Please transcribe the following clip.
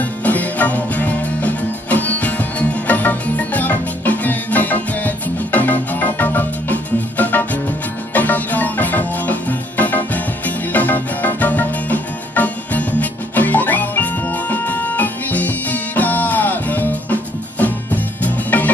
We are one. Stop claiming that we are one. We don't want illegal love. We don't want illegal love.